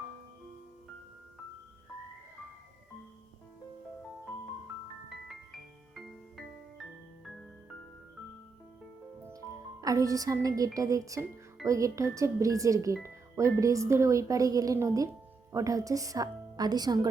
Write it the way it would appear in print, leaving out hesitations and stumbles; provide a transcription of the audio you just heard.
আর ওই যে সামনে গেটটা দেখছেন, ওই গেটটা হচ্ছে ব্রিজের গেট। ওই ব্রিজ ধরে ওই পারে গেলে নদীর, ওটা হচ্ছে আদি।